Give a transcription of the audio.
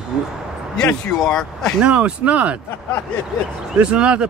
Yes, you are. No, it's not. This is not a